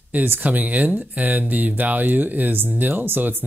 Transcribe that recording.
is coming in and the value is nil, so it's